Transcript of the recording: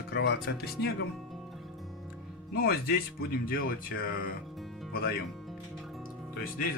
Закрываться это снегом. Ну а здесь будем делать водоем. То есть здесь.